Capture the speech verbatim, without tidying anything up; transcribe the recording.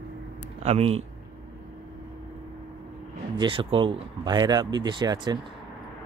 আমি যে সকল ভাইয়েরা বিদেশে আছেন।